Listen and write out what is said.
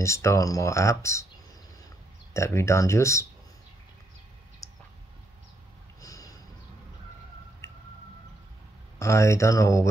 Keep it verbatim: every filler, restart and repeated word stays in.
Install more apps that we don't use. I don't know.